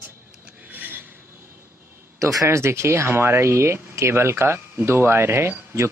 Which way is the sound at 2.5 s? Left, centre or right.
Right.